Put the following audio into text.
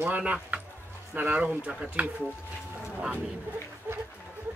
Mwana na la Roho Mtakatifu. Amen.